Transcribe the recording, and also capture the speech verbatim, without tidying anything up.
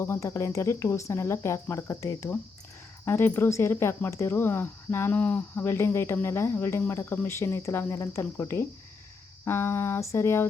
ಹೋಗುವಂಥ ಕಡೆ ಅಂತೇಳಿ ಟೂಲ್ಸ್ನೆಲ್ಲ ಪ್ಯಾಕ್ ಮಾಡ್ಕೊತಾಯಿತ್ತು. ಅಂದರೆ ಇಬ್ಬರು ಸೇರಿ ಪ್ಯಾಕ್ ಮಾಡ್ತಿದ್ರು. ನಾನು ವೆಲ್ಡಿಂಗ್ ಐಟಮ್ನೆಲ್ಲ, ವೆಲ್ಡಿಂಗ್ ಮಾಡೋಕೆ ಮಿಷಿನ್ ಇತ್ತಲ್ಲ, ಅವನ್ನೆಲ್ಲ ತಂದ್ಕೊಟ್ಟು. ಸರಿ.